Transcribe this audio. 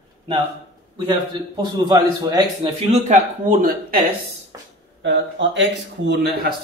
Now, we have the possible values for x, and if you look at coordinate S, our x coordinate has